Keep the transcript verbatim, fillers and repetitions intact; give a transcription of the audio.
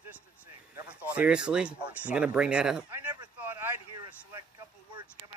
Seriously? You're gonna bring that up? I never thought I'd hear a select couple words come